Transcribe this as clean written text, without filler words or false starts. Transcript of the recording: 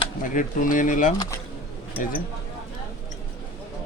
Magnet 2 নিয়ে নিলাম, এই যে।